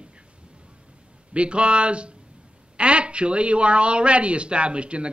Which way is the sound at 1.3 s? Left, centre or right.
Right.